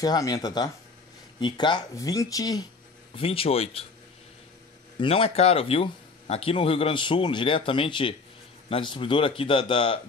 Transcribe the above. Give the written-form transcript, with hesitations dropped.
Ferramenta, tá? IK 2028. Não é caro, viu? Aqui no Rio Grande do Sul, diretamente na distribuidora aqui da